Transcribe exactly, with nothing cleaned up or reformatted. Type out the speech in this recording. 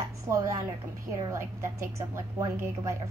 Slow down your computer, like that takes up like one gigabyte or